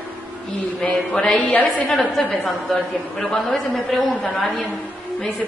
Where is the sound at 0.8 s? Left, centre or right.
Centre.